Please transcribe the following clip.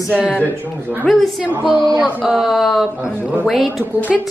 A really simple way to cook it.